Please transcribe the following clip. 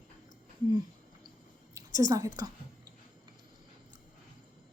Це знахідка.